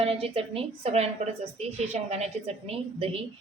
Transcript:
शेंगदाण्याची चटणी सगळ्यांकडेच असते. ही शेंगदाण्याची चटणी, दही.